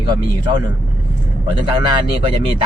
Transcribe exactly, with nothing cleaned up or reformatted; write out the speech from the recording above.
ก็มีอีกเจ้าหนึ่ง พอถึงข้างหน้านี่ก็จะมี